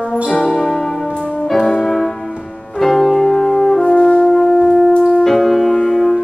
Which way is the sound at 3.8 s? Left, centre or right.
Left.